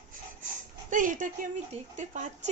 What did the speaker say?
তাই এটাকে আমি দেখতে পাচ্ছি।